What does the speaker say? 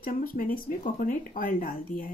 चम्मच मैंने इसमें कोकोनट ऑयल डाल दिया है।